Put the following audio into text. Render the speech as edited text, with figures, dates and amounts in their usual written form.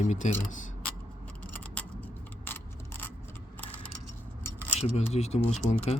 Mi teraz. Trzeba zdjąć tą osłonkę.